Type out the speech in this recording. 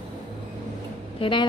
Thì đây.